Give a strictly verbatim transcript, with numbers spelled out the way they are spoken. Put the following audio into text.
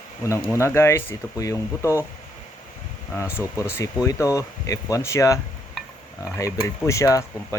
Unang-una guys, ito po yung buto. Uh, Super C po ito, F one siya. Uh, hybrid po siya. Kumpanya.